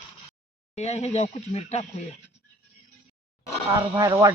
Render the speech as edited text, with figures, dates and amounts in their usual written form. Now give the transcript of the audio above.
या ह्याच्यावर कोथिंबीर टाकूया. अरे बाहेर वाढ.